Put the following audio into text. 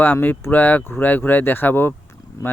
আমি পুরা ঘুরাই ঘুরাই দেখাবো।